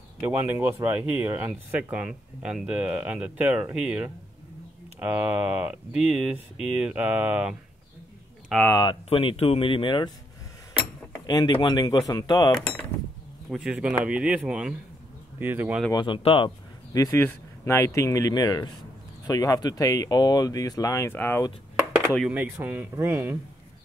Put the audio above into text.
The one that goes right here, and the second, and the third here. This is 22 millimeters, and the one that goes on top, which is gonna be this one. This is the one that goes on top. This is 19 millimeters. So you have to take all these lines out so you make some room.